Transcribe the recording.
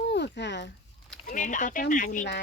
ค่ะ แม่ก็เอาแต่ ทำบุญหลาย